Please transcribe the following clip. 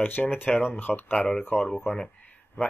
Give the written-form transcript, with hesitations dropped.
بلاکچین ترون می‌خواد قرار کار بکنه و.